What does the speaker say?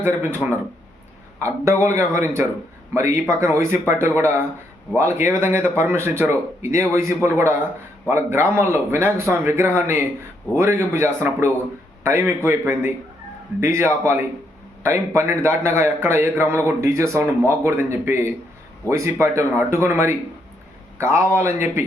జరిపించుకున్నారు, అడ్డగోలుగా వ్యవహరించారు. మరి ఈ పక్కన వైసీపీ పార్టీలు కూడా వాళ్ళకి ఏ విధంగా అయితే పర్మిషన్ ఇచ్చారో ఇదే వైసీపీ వాళ్ళు కూడా వాళ్ళ గ్రామాల్లో వినాయక స్వామి విగ్రహాన్ని ఊరేగింపు చేస్తున్నప్పుడు టైం ఎక్కువైపోయింది, డీజే ఆపాలి, టైం 12 దాటినాక ఎక్కడ ఏ గ్రామంలో కూడా డీజే సౌండ్ మోగకూడదని చెప్పి వైసీపీ పార్టీ వాళ్ళని అడ్డుకొని మరీ కావాలని చెప్పి.